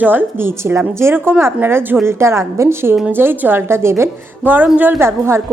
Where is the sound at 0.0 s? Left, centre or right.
Centre.